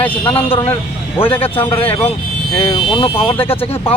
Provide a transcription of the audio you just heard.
নানান ধরনের ভয় দেখাচ্ছে আমরা এবং অন্য পাওয়ার দেখাচ্ছে, কিন্তু।